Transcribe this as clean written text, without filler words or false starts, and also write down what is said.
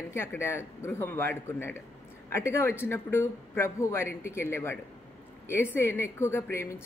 అక్కడ గృహం వాడుకున్నాడు. అటుగా వచ్చినప్పుడు ప్రభు వారింటికి వెళ్ళేవాడు. యేసయ్యను ఎక్కువగా ప్రేమించే.